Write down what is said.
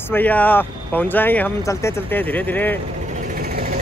भैया पहुंच जाएंगे हम चलते चलते धीरे धीरे।